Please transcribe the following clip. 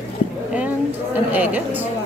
And an agate.